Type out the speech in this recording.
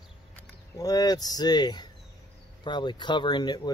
Let's see. Probably covering it with